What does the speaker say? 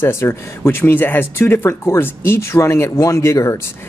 Which means it has two different cores, each running at 1 gigahertz.